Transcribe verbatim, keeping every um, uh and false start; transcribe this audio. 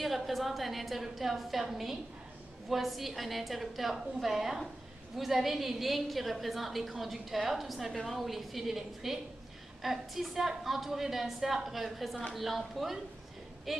Représente un interrupteur fermé. Voici un interrupteur ouvert. Vous avez les lignes qui représentent les conducteurs, tout simplement, ou les fils électriques. Un petit cercle entouré d'un cercle représente l'ampoule. Et